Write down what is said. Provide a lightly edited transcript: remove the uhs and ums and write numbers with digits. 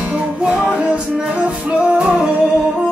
The waters never flow.